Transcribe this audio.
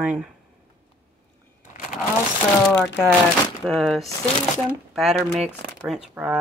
Also, I got the seasoned batter mix French fries.